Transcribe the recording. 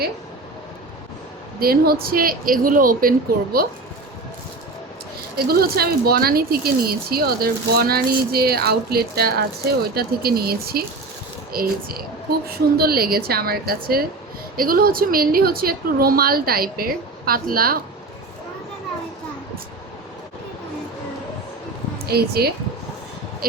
দেন হচ্ছে এগুলো ওপেন করব। এগুলো হচ্ছে আমি বনানী থেকে নিয়েছি, ওদের বনানী যে আউটলেটটা আছে ওইটা থেকে নিয়েছি। এই যে খুব সুন্দর লেগেছে আমার কাছে। এগুলো হচ্ছে মেনলি হচ্ছে একটু রোমাল টাইপের, পাতলা। এই যে।